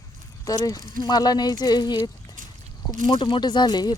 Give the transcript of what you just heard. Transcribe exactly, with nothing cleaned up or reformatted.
तर मला न्यायचे हे खूप मोठे मोठे झाले.